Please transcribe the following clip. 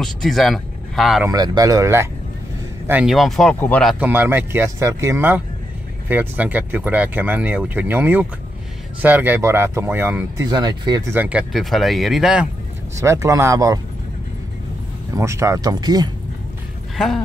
13 lett belőle. Ennyi van, Falkó barátom már megy ki Eszterkémmel. 11:30-kor el kell mennie, úgyhogy nyomjuk. Szergej barátom olyan 11, 11:30 fele ér ide, Svetlanával. Most álltam ki.